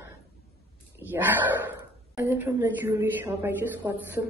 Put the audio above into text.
Yeah. And then from the jewelry shop, I just got some.